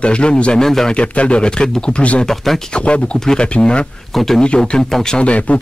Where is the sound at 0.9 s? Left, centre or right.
Left.